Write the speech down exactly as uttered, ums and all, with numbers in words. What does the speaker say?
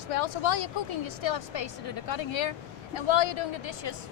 Well. So while you're cooking, you still have space to do the cutting here. And while you're doing the dishes,